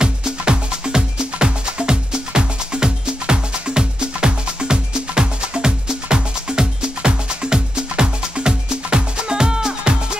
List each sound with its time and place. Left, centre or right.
0.0 s music: centre